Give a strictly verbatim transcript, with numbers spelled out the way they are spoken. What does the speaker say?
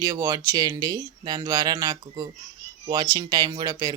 Watch చేయండి. దాని ద్వారా నాకు వాచింగ్ టైం కూడా పెరుగుతుంది.